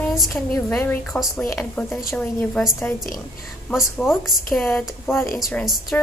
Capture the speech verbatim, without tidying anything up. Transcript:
Can be very costly and potentially devastating. Most folks get flood insurance through.